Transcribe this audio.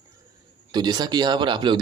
तो जैसा कि यहाँ पर आप लोग।